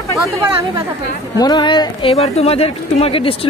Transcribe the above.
গতবার আমি ব্যথা পেয়েছি। মনে হয় এবার তোমাকে।